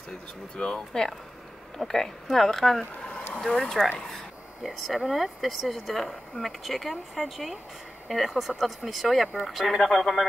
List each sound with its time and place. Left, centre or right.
0.6 s speech: centre
2.8 s vehicle: centre
3.3 s speech: centre
4.6 s speech: centre